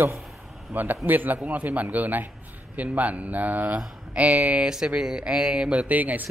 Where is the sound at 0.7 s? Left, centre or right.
Right.